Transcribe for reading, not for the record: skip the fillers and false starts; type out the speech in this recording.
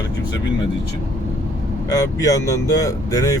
Kimse bilmediği için. Yani bir yandan da deney.